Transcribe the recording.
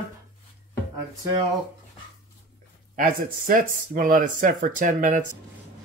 Until, as it sits, you want to let it sit for 10 minutes.